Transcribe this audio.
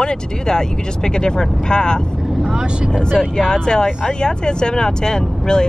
Wanted to do that, you could just pick a different path. Oh, so yeah, I'd say a 7 out of 10, really.